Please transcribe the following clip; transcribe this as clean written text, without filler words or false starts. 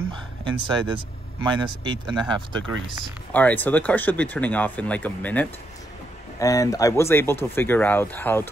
Inside is minus 8.5 degrees. All right, so the car should be turning off in like a minute. And I was able to figure out how to